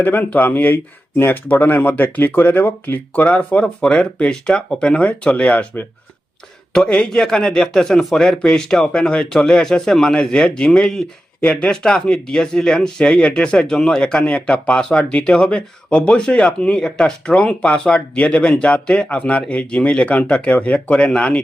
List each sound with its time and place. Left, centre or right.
0.0 s a man's voice: left